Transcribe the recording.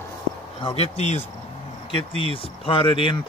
I'll get these potted in.